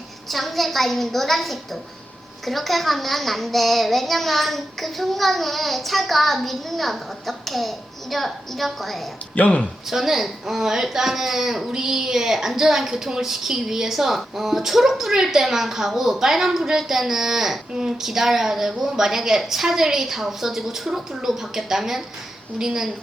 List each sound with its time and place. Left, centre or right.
0.3 s a child's voice: centre
9.3 s speech: left
9.9 s a child's voice: centre